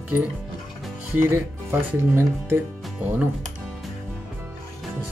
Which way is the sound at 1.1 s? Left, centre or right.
Right.